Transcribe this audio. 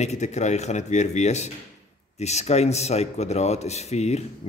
Te kry, gaan dit weer wees die skuinssy kwadraat is 4.